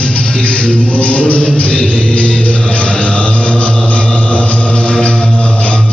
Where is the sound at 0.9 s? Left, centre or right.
Left.